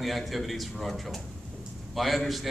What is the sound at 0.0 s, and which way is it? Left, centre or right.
A man's voice, centre.